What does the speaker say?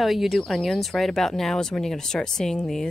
How you do onions right about now is when you're going to start seeing these.